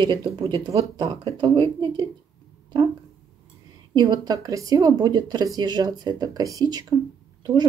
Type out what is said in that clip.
Спереду будет вот так это выглядеть. Так. И вот так красиво будет разъезжаться эта косичка. Тоже.